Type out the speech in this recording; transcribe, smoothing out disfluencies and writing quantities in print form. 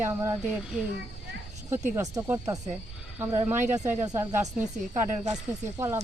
আমাদের এই ক্ষতিগ্রস্ত করতেছে। আমরা মাইরা চাইরা স্যার গাছ নিছি, কাঠের গাছ নিছি, কলা।